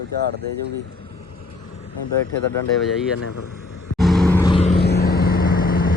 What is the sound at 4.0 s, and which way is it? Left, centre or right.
Vehicle, centre.